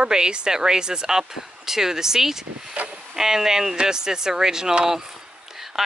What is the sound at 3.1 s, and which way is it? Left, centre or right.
Speech, centre.